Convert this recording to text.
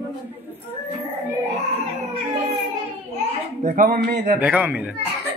देखो मम्मी इधर, देखो मम्मी इधर।